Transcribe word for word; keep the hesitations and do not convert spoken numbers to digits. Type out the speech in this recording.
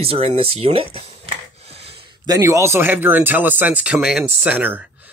These are in this unit. Then you also have your IntelliSense Command Center.